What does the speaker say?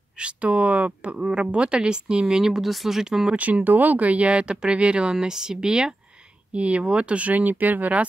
что работали с ними. Они будут служить вам очень долго. Я это проверила на себе. И вот уже не первый раз.